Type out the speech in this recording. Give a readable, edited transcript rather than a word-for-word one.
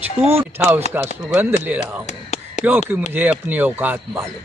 छूट था उसका सुगंध ले रहा हूँ, क्योंकि मुझे अपनी औकात मालूम।